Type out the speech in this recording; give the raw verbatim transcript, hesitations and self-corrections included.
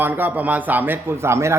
ก็ประมาณ สาม เมตรคูณสามเมตร